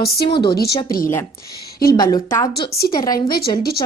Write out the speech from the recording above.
Prossimo 12 aprile. Il ballottaggio si terrà invece il